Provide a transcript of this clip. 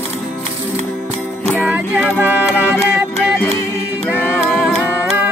Y allá va la despedida.